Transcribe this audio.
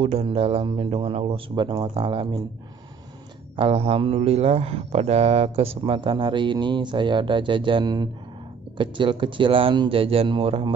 Dan dalam lindungan Allah Subhanahu wa taala. Amin. Alhamdulillah, pada kesempatan hari ini saya ada jajan kecil-kecilan, jajan murah.